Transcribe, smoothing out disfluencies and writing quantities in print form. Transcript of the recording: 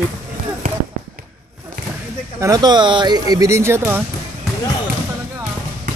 Ano to? Ebidensya to ha?